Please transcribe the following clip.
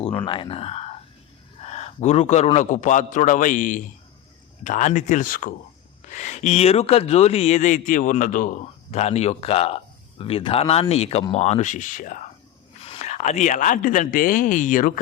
నాయన. గురుకరుణకు పాత్రుడవై దాన్ని తెలుసుకో. ఈ ఎరుక జోలి ఏదైతే ఉన్నదో దాని యొక్క విధానాన్ని ఇక మాను శిష్య. అది ఎలాంటిదంటే ఈ ఎరుక.